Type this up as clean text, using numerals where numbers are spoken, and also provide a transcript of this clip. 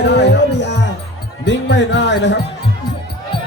ได้ครับ พี่อา นิ่งไม่ได้นะครับ